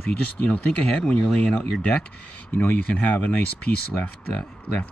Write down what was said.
If you just, you know, think ahead when you're laying out your deck, you know, you can have a nice piece left.